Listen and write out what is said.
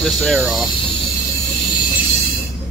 This air off.